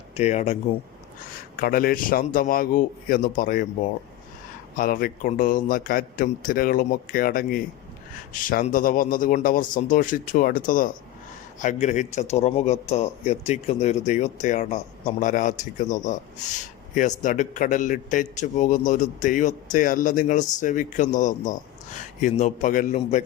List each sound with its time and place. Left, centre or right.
0.2 s a man's voice: left
4.8 s a man's voice: left